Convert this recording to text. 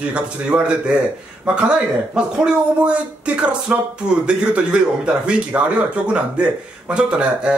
形で言われてて、まあ、かなりね、まずこれを覚えてからスラップできると言えよみたいな雰囲気があるような曲なんで、まあ、ちょっとね、